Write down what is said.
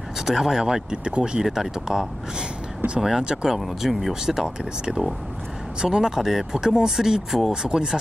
ちょっとやばいやばいって言ってコーヒー入れたりとか、そのやんちゃクラブの準備をしてたわけですけど、その中でポケモンスリープをそこに差